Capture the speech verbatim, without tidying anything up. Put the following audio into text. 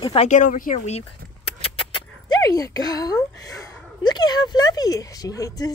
If I get over here, will you? There you go. Look at how fluffy. She hates to